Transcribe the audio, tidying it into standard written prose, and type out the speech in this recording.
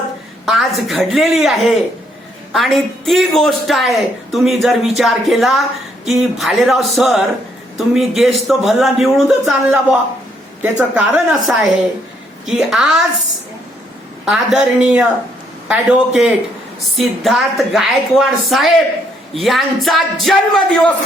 आज घडलेली आहे आणि ती गोष्ट आहे, तुम्ही जर विचार केला की भालेराव सर, तुम्ही गेस्ट तो भल्ला निवडूनच आणला बा. त्याचं कारण असं आहे की आज आदरणीय ॲडव्होकेट सिद्धार्थ गायकवाड साहेब यांचा जन्मदिवस.